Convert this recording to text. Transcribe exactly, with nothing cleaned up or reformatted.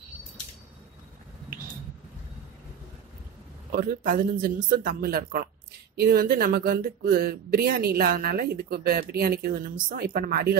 ஒரு பதினஞ்சு நிமிஷம் தம்மில் இருக்கணும். இது வந்து நமக்கு வந்து பிரியாணி இல்லாதனால இதுக்கு பிரியாணிக்கு இருபது நிமிஷம். இப்போ நம்ம அடியில்.